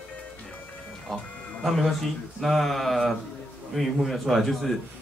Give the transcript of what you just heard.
好，那没关系，那因为萤幕没有出来，就是。